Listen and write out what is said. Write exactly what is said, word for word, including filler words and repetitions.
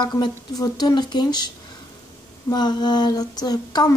Met, voor Thunder Kings. Maar uh, dat uh, kan.